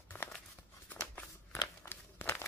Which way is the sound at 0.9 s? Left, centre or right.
Centre.